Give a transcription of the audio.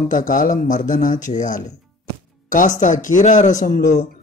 కొంతకాలం మర్దన చేయాలి. కాస్త కీరా రసంలో